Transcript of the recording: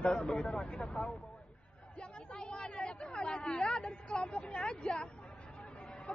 Jangan semuanya itu hanya dia dan sekelompoknya aja.